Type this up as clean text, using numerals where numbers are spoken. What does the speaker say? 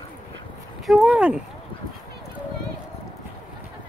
Go on.